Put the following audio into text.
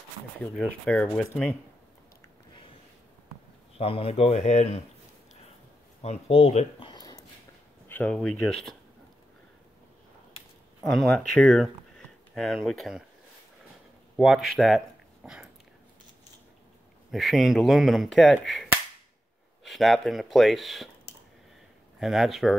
If you'll just bear with me. So I'm going to go ahead and unfold it. So we just unlatch here and we can watch that machined aluminum catch snap into place, and that's very